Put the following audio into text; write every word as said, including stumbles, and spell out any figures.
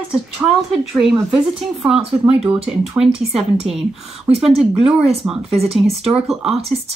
A childhood dream of visiting France with my daughter in twenty seventeen. We spent a glorious month visiting historical artists'